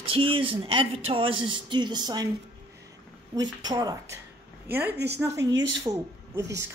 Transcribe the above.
Marketeers and advertisers do the same with product. You know, there's nothing useful with this.